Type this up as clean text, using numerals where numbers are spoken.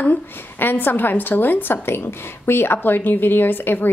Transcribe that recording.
And sometimes to learn something. We upload new videos every